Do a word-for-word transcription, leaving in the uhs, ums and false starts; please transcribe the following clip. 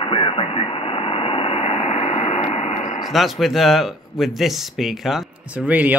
Clear, thank you. So that's with, uh, with this speaker. It's a really